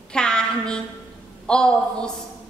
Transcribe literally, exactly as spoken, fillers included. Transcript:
Carne, ovos,